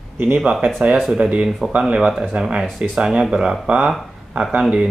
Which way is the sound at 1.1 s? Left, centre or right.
Centre.